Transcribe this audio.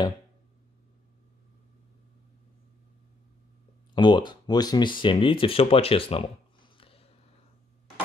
Вот, 87, видите, все по-честному.